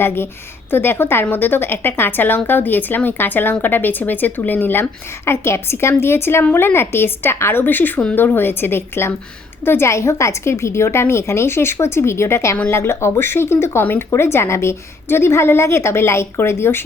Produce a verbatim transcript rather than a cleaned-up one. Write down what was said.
লাগে। তো দেখো, তার মধ্যে তো একটা কাঁচা লঙ্কাও দিয়েছিলাম, ওই কাঁচা লঙ্কাটা বেছে বেছে তুলে নিলাম। আর ক্যাপসিকাম দিয়েছিলাম বলে না টেস্টটা আরও বেশি সুন্দর হয়েছে দেখলাম। তো যাই হোক, আজকের ভিডিওটা আমি এখানেই শেষ করছি। ভিডিওটা কেমন লাগলো অবশ্যই কিন্তু কমেন্ট করে জানাবে। যদি ভালো লাগে তবে লাইক করে দিও।